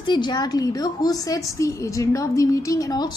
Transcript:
The JAG leader who sets the agenda of the meeting and also